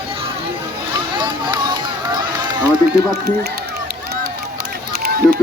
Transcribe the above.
আমরা দেখতে পাচ্ছি।